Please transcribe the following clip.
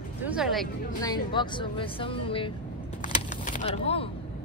Those are like $9 over somewhere at home.